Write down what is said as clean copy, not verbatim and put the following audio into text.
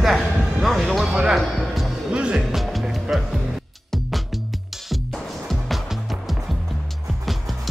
That. No, you don't wait for that. Use it.